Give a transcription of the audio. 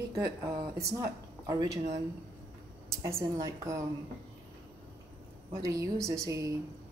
Good. It's not original, as in like what they use is a